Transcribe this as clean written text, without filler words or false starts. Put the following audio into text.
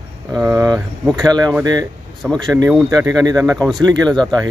मुख्यालयामध्ये समक्ष नेऊन त्या ठिकाणी त्यांना काउन्सिलिंग केलं जात आहे.